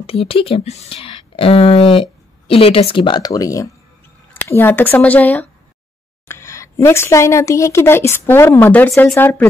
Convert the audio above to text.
है, ठीक है, इलेटर्स की बात हो रही है। यहां तक समझ आया। नेक्स्ट लाइन आती है कि the spore mother cells are